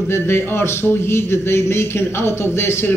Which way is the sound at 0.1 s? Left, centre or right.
Left.